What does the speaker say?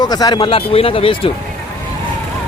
ఒకసారి మళ్ళీ అటు పోయినాక వేస్ట్.